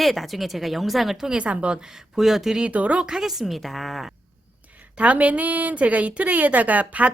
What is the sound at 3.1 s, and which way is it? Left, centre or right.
Speech, centre.